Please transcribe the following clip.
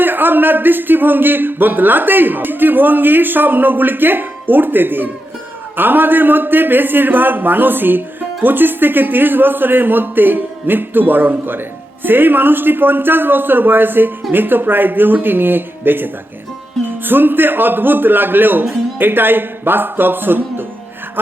আপনার দৃষ্টিভঙ্গি বদলাতেই হবে। দৃষ্টিভঙ্গি স্বপ্নগুলিকে উঠতে দিন। আমাদের মধ্যে বেশিরভাগ মানুষই 25 থেকে 30 বছরের মধ্যে মৃত্যুবরণ করেন। সেই মানুষটি 50 বছর বয়সে মৃতপ্রায় দেহটি নিয়ে বেঁচে থাকেন। শুনতে অদ্ভুত লাগলেও এটাই বাস্তব সত্য।